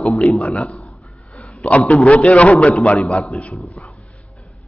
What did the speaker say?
हुक्म नहीं माना, तो अब तुम रोते रहो, मैं तुम्हारी बात नहीं सुनूंगा।